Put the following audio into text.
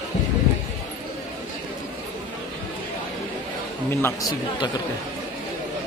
मीनाक्षी गुप्ता करके।